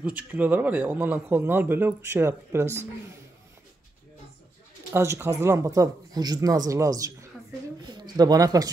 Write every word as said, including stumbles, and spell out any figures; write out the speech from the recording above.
Buçuk kilolar var ya, onlarla kolunu al böyle şey yap biraz. Azıcık hazırlan Batu, vücudunu hazırla azıcık. Hazırım ki ben. Sıra bana karşı.